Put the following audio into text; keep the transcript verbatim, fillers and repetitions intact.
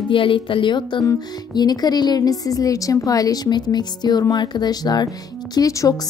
Diletta Leotta'nın yeni karelerini sizler için paylaşım etmek istiyorum arkadaşlar. İkili çok